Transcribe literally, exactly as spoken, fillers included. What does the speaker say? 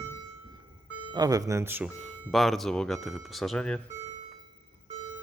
A we wnętrzu bardzo bogate wyposażenie.